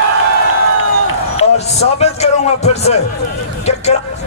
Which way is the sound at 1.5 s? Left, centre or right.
Centre.